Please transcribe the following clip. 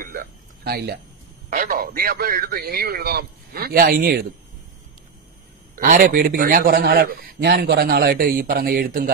ഇല്ല. ആ, ഇല്ല. കേട്ടോ, നീ അപ്പൊ എഴുത്ത് ഇനിയും എഴുതണം. ഇനി എഴുതും. ആരെ പേടിപ്പിക്കും? ഞാനും കുറെ നാളായിട്ട് ഈ പറയുന്ന എഴുത്തും.